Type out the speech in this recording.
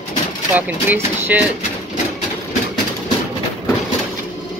Fucking piece of shit.